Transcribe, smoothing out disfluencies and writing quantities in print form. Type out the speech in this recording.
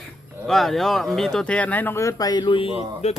ก็เดี๋ยวมีตัวแทนให้น้องเอิร์ธไปลุยด้วยกัน